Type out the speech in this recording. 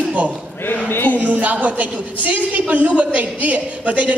People who knew not what they do. See, these people knew what they did, but they didn't.